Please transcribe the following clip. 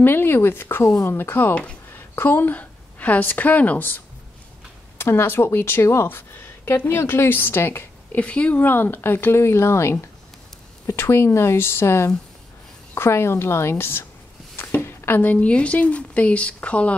Familiar with corn on the cob, corn has kernels, and that's what we chew off. Getting your glue stick, if you run a gluey line between those crayon lines, and then using these